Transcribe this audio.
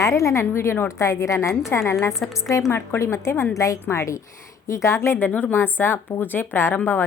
ಯಾರೆಲ್ಲ ನನ್ನ ವಿಡಿಯೋ ನೋಡ್ತಾ ಇದ್ದೀರಾ, ನನ್ನ ಚಾನಲ್ನ ಸಬ್ಸ್ಕ್ರೈಬ್ ಮಾಡ್ಕೊಳ್ಳಿ ಮತ್ತು ಒಂದು ಲೈಕ್ ಮಾಡಿ. ಈಗಾಗಲೇ ಧನುರ್ಮಾಸ ಪೂಜೆ ಪ್ರಾರಂಭವಾಗಿ.